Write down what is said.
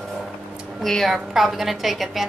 We are probably going to take advantage.